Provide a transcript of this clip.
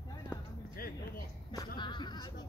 Okay, no more.